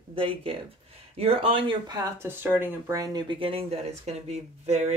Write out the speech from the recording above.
They give. You're on your path to starting a brand new beginning that is going to be very,